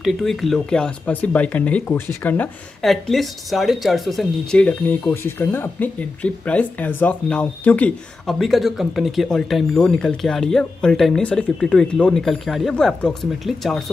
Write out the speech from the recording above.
52 week लो के आसपास ही by करने की कोशिश करना, एटलीस्ट 450 से नीचे ही रखने की कोशिश करना अपनी entry price as of now, क्योंकि अभी का जो कंपनी की all time low निकल के आ रही है, ऑल टाइम नहीं सॉरी 52 वीक लो निकल के आ रही है, वो अप्रॉक्सीमेटली 400।